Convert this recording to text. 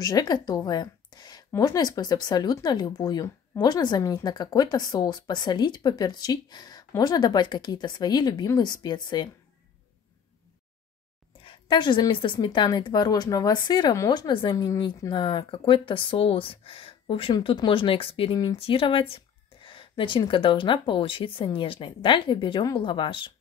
Уже готовая. Можно использовать абсолютно любую. Можно заменить на какой-то соус, посолить, поперчить. Можно добавить какие-то свои любимые специи. Также заместо сметаны и творожного сыра можно заменить на какой-то соус. В общем, тут можно экспериментировать. Начинка должна получиться нежной. Далее берем лаваш.